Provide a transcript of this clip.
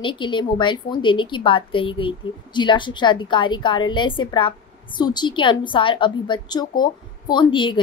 के लिए mobile phone देने की बात कही गई थी। जिला शिक्षा अधिकारी कार्यालय से प्राप्त सूची के अनुसार अभी बच्चों को फोन दिए गए।